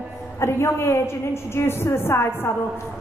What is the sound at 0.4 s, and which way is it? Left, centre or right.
A woman's voice, left.